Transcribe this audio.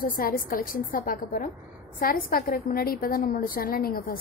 Saris collections தான் பார்க்க போகிறோம். சாரீஸ் பார்க்குறதுக்கு முன்னாடி இப்போ தான் நம்மளோட சேனலை நீங்கள் ஃபஸ்ட்